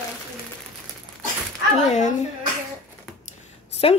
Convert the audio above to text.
And some